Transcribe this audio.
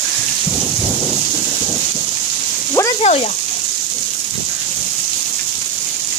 What did I tell ya?